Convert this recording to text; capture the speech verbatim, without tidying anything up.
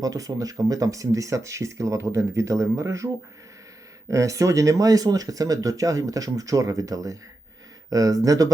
Багато сонечка, ми там сімдесят шість кіловат годин віддали в мережу. Е, Сьогодні немає сонечка, це ми дотягуємо те, що ми вчора віддали. Е, Не.